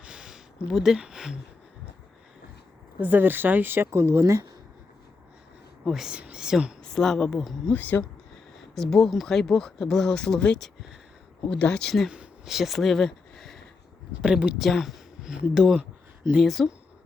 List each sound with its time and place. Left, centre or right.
0.0 s a sound: centre
3.0 s speech: right
5.8 s speech: centre
6.8 s speech: centre
7.7 s speech: left
8.7 s speech: centre
12.5 s speech: centre
14.1 s speech: centre
14.6 s speech: centre